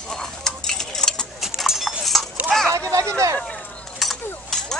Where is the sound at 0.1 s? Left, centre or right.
Centre.